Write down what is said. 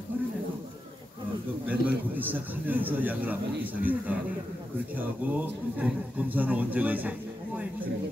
걸으면서. 그러니까 맨발 걷기 시작하면서 약을 안 먹기 시작했다. 그렇게 하고 검사는 언제 가서? 5월 20일.